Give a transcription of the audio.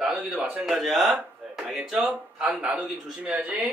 나누기도 마찬가지야. 네. 알겠죠? 단 나누긴 조심해야지.